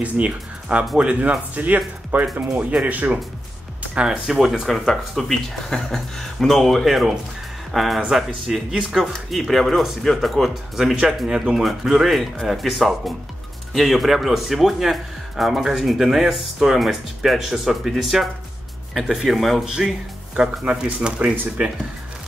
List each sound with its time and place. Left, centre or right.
0.0 s speech: right
3.9 s speech: centre
4.3 s a man's voice: centre
11.2 s a man's voice: centre